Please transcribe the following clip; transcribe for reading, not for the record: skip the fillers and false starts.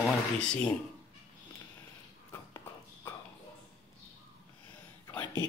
I want to be seen. Go, go, go. Come on, eat.